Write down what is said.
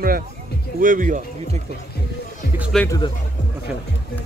Where we are, you take them. Explain to them. Okay.